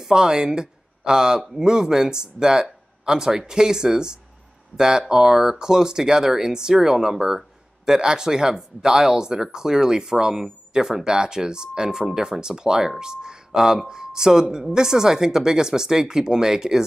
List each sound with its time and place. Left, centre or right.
0.0 s speech: centre